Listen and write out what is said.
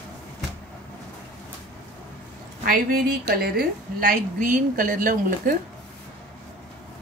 Ivory colour, light green கலரில் உங்களுக்கு.